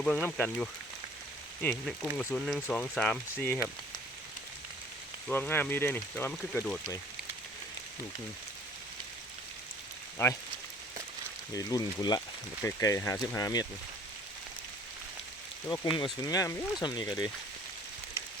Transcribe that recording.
เบิ่งน้ำกันอยู่ นี่กลุ่มกระสุนหนึ่งสองสามสี่ครับ ตัวงามอยู่เด้นี่ แต่ว่ามันคือกระโดดไป ลูกหนึง ไป นี่รุ่นพุ่นละไกลๆ55 เมตร แต่ว่ากลุ่มกระสุนงามอยู่ซ้ำนี่ก็ดี